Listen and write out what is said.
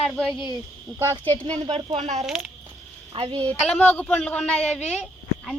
పోయి ఇంకొక చెట్టు మీద పడిపోన్నారు. అవి తెల్లమోగు పండ్లు ఉన్నాయి అవి.